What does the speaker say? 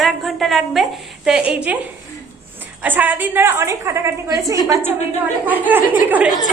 1 ঘন্টা লাগবে। তো এই যে সারাদিন ধরে অনেক খাটাখাটনি করেছে এই বাচ্চা মেয়েটা, অনেক খাটাখাটনি করেছে।